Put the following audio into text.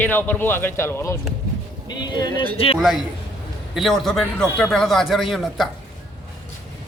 એના ઉપર હું આગળ ચાલવાનો છું. બોલાવીએ એટલે ઓર્થોપેડિક ડૉક્ટર પહેલાં તો હાજર અહીંયા નહોતા.